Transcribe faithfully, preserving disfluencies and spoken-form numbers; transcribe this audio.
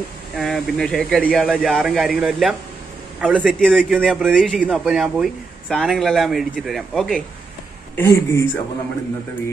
പിന്നെ ഷേക്ക് അടിക്കാനുള്ള ജാറും കാര്യങ്ങളും എല്ലാം അവള് സെറ്റ് ചെയ്ത് വെക്കുമെന്ന് ഞാൻ പ്രതീക്ഷിക്കുന്നു. അപ്പോൾ ഞാൻ പോയി സാധനങ്ങളെല്ലാം മേടിച്ചിട്ട് വരാം. ഓക്കെ ഗെയ്സ്, അപ്പോൾ നമ്മുടെ ഇന്നത്തെ വീഡിയോ.